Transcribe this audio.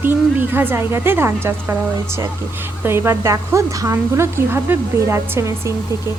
3 বিঘা জায়গাতে ধান চাষ করা হয়েছে আর কি। তো এবার দেখো ধানগুলো কিভাবে বেরাচ্ছে মেশিন থেকে।